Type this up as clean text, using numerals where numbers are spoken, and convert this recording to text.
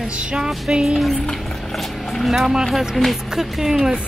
Shopping. Now my husband is cooking. Let's